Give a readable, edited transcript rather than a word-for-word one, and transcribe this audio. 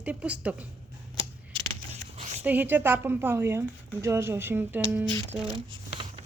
ते पुस्तक. तर ह्याच्यात आपण पाहूया जॉर्ज वॉशिंग्टनचं.